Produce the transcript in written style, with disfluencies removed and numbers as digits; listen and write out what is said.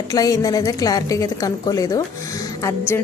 ఎట్లా అయిందనేది క్లారిటీగా అయితే కనుక్కోలేదు. అర్జెంట్.